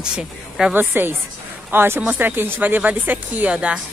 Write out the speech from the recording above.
Pra vocês. Ó, deixa eu mostrar aqui, a gente vai levar desse aqui, ó, da